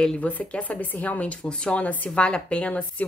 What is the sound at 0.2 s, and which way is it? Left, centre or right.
A woman's voice, left.